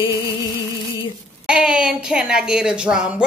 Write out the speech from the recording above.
And can I get a drum